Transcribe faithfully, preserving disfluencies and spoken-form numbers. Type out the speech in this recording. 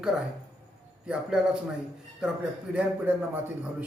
आहे. ती आपल्यालाच नाही तर आपल्या पिढ्यानपिढ्यांना मातीत घालू.